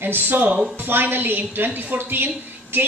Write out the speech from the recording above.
And so, finally in 2014,